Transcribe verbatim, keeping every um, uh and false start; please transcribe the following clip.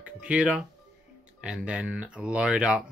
Computer and then load up.